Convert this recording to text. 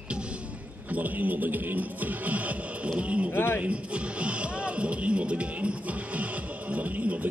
The name of the game. The name of the game. The name of the game. The name of the